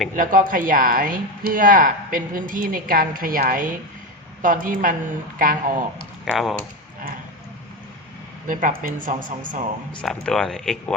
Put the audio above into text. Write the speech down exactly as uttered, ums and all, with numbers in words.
แล้วก็ขยายเพื่อเป็นพื้นที่ในการขยายตอนที่มันกางออก ครับผม อ่าโดยปรับเป็น สอง สอง สอง สามตัวเลย x.